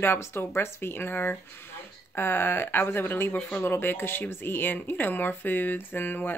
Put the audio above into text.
I was still breastfeeding her. I was able to leave her for a little bit because she was eating, you know, more foods and what.